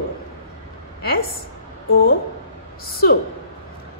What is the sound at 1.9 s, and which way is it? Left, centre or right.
Speech, left.